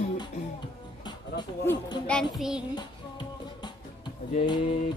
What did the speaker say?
Dancing. Ajay.